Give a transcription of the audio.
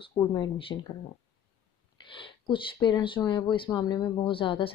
School में admission करवाएं। कुछ पेरेंट्स जो हैं वो इस मामले में बहुत ज़्यादा।